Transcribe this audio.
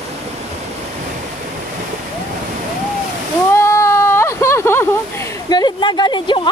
Wow! Galit na galit yung